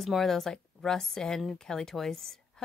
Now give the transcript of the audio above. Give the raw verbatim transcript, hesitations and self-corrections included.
More of those like Russ and Kelly Toys.